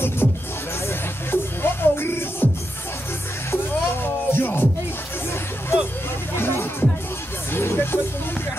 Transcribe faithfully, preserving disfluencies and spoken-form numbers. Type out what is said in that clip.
Yo.